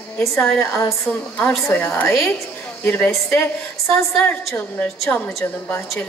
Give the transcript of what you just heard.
Esare Asım Arsoy'a ait bir beste. Sazlar çalınır Çamlıca'nın bahçelerinde.